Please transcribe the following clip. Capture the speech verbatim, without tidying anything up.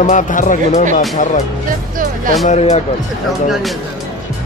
ما بتحرك من هون، ما بتحرك. شفتوا؟ لا. ما ياكل.